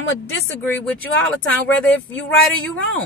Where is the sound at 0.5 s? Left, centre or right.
Centre.